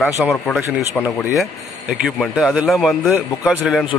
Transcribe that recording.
Transformer protection use பண்ணக்கூடிய equipment. அது இல்லாமல் வந்து புக்கால்ஸ் ரிலேன்னு.